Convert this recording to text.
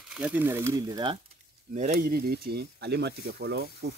Ɲɛ tɛ nɛrɛ yiri le la, nɛrɛ yiri de ye ten, ale ma tigɛ fɔlɔ fo.